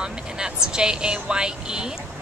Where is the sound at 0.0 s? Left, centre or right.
Centre.